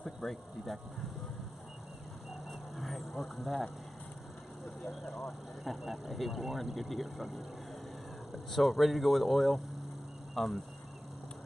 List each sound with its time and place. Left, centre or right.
0.0 s speech: centre
2.7 s speech: centre
5.2 s speech: centre
8.5 s speech: centre